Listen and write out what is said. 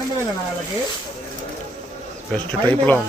Best టైప్లో ఉంది.